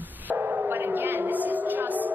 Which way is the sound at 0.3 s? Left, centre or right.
Right.